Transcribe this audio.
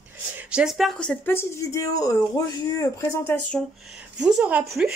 J'espère que cette petite vidéo revue, présentation vous aura plu.